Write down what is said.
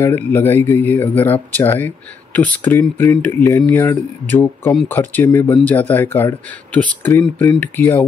लगाई गई है। अगर आप चाहें तो screen print lanyard जो कम खर्चे में बन जाता है कार्ड, तो स्क्रीन प्रिंट किया।